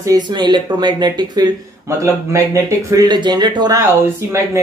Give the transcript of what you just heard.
से इसमें electromagnetic field मतलब magnetic field generate हो रहा है और इसी